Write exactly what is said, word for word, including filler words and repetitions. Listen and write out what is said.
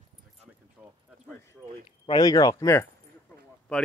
He's like, I'm in control. That's right, Riley. Riley girl, come here.